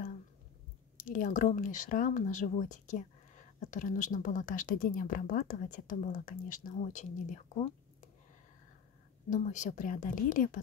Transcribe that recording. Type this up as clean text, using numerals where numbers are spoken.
И огромный шрам на животике, который нужно было каждый день обрабатывать. Это было, конечно, очень нелегко. Но мы все преодолели.